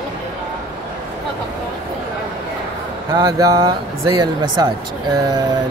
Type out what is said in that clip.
هذا زي المساج.